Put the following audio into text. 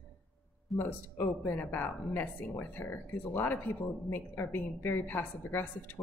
most open about messing with her, because a lot of people are being very passive aggressive.